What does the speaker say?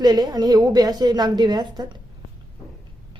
आणि हे उभे असे नागदिवे असतात.